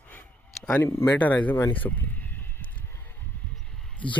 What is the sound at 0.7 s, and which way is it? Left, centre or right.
Speech, left.